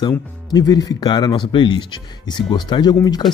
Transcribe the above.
E verificar a nossa playlist. E se gostar de alguma indicação,